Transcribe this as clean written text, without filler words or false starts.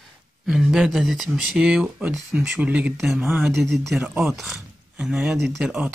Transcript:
من بعد غادي تمشيو اللي قدامها، غادي دير autre، هنايا غادي دير autre.